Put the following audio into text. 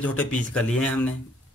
छोटे पीस कर लिए हैं हमने।